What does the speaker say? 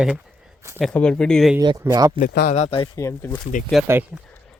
એટલે ખબર પડી રહી છે ને આપણે ત્યાં જતા છીએ એમ તો કહેતા છે.